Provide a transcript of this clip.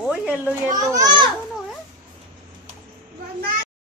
वो yellow yellow हो रहे दोनों है।